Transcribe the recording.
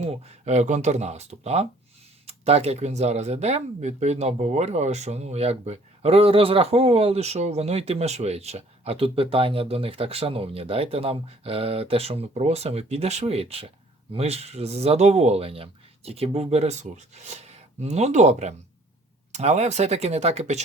Контрнаступ. Да? Так як він зараз іде, відповідно обговорювали, що, ну, якби розраховували, що воно йтиме швидше. А тут питання до них: так, шановні, дайте нам те, що ми просимо, і піде швидше. Ми ж з задоволенням, тільки був би ресурс. Ну, добре. Але все-таки не так і печально.